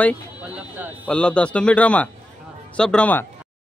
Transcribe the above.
भाई? पल्लव दास। तुम भी ड्रामा? सब ड्रामा।